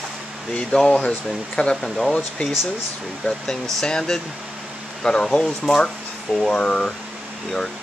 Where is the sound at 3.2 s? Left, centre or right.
Centre.